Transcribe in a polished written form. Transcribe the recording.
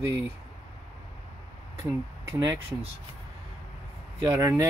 The connections. Got our